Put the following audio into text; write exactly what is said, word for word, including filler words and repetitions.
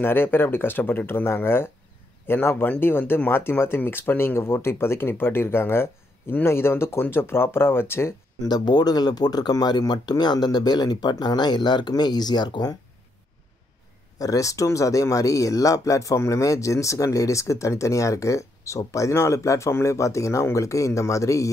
நிறைய பேர் அப்படி கஷ்டப்பட்டுட்டு இருந்தாங்க. ஏன்னா வண்டி வந்து மாற்றி மாற்றி மிக்ஸ் பண்ணி இங்கே போட்டு இப்போதைக்கு நிப்பாட்டியிருக்காங்க. இன்னும் இதை வந்து கொஞ்சம் ப்ராப்பராக வச்சு இந்த போர்டுகளில் போட்டிருக்க மாதிரி மட்டுமே அந்தந்த பேல நிப்பாட்டினாங்கன்னா எல்லாருக்குமே ஈஸியாக இருக்கும். ரெஸ்ட் ரூம்ஸ் அதே மாதிரி எல்லா பிளாட்ஃபார்ம்லையுமே ஜென்ஸுக்கு அண்ட் லேடிஸ்க்கு தனித்தனியாக இருக்குது. ஸோ பதினாலு பிளாட்ஃபார்ம்லேயே பார்த்தீங்கன்னா உங்களுக்கு இந்த மாதிரி.